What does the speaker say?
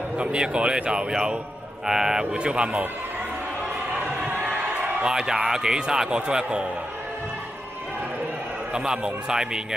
咁呢一個咧就有胡椒噴霧，哇，廿幾30個捉一個喎，咁啊蒙晒面嘅。